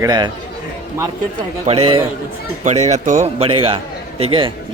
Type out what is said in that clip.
इकडे आहे. मार्केटचं आहे का? पडेगा तो बढेगा, ठीक आहे.